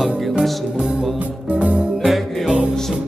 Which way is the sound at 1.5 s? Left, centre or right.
Right.